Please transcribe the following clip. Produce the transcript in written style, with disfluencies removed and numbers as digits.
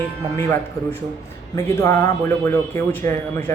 Mummy વાત કરું છું. મેં કીધું, હા હા, બોલો બોલો, કેવું છે અમીષા?